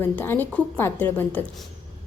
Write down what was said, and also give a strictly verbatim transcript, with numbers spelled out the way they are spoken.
बनतं आणि खूप पातळ बनतात.